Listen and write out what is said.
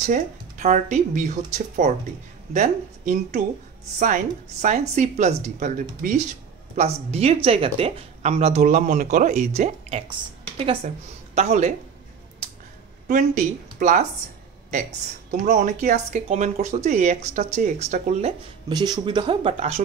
30, B হচ্ছে 40, then into sine C plus D, তাহলে 20 plus D এর জায়গাতে আমরা ধরলাম মনে করো এই যে এক্স, ঠিক আছে? তাহলে 20 প্লাস এক্স। তোমরা অনেকেই আজকে কমেন্ট করছো যে এই এক্সটা চেয়ে এক্সটা করলে বেশি সুবিধা হয়, বাট আসলে।